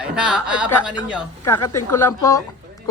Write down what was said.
Ay na, aabangan ninyo. Kakating ko lang po.